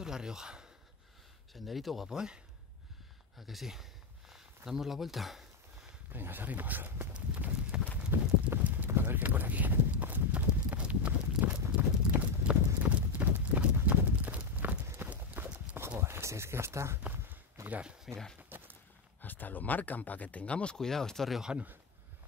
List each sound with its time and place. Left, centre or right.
0.0 s speech: centre
6.1 s speech: right
7.2 s clip-clop: centre
16.0 s a sound: right
17.0 s walk: right
17.6 s speech: centre
18.0 s speech: centre
18.5 s a sound: right
19.2 s speech: left; by 21.4 s centre
21.4 s speech: centre